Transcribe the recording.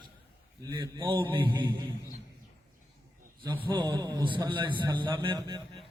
লিকওমিহি, যখন মুসা আলাইহিস সালামের।